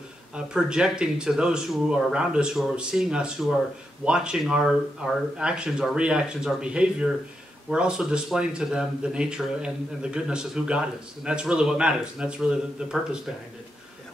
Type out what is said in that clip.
Projecting to those who are around us, who are seeing us, who are watching our actions, our reactions, our behavior, we're also displaying to them the nature and the goodness of who God is. And that's really what matters, and that's really the purpose behind it. Yeah.